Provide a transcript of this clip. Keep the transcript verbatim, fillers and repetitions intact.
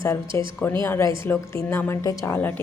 Serve చేసుకొని ఆ రైస్లోకి తిన్నామంటే చాలా.